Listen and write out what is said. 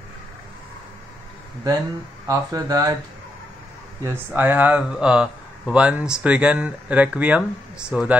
Then after that, yes, I have one Spriggan Requiem, so